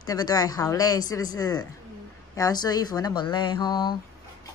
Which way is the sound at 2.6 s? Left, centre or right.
Centre.